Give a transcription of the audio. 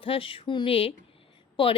শুনে পরে।